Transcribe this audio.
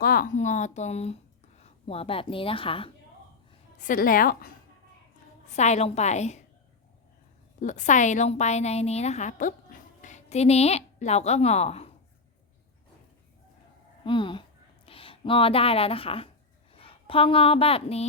ก็งอตรง หัวแบบนี้นะคะ เสร็จแล้ว ใส่ลงไป ใส่ลงไปในนี้นะคะปุ๊บ ทีนี้เราก็งอ งอได้แล้วนะคะ พองอแบบนี้